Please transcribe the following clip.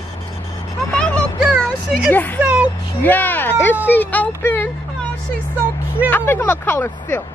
Come on, little girl. She is so cute. Yeah. Is she open? Oh, she's so cute. I think I'm going to call her Silk.